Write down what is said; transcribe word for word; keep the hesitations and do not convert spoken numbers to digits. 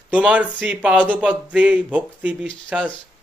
তোমার শ্রী পাদপদ্মে ভক্তি বিশ্বাস।